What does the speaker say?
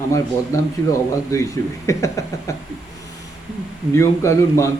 আমার বদনাম ছিল অবাধ্য হিসেবে, নিয়মকানুন।